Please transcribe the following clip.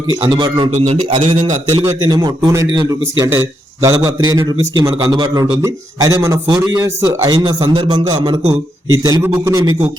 అందుబాటులో ఉంటుందండి. అదేవిధంగా తెలుగు అయితేనేమో 299 రూపీస్ కి, అంటే దాదాపుగా 300 రూపీస్ కి మనకు అందుబాటులో ఉంటుంది. అయితే మన 4 ఇయర్స్ అయిన సందర్భంగా మనకు ఈ తెలుగు బుక్ ని మీకు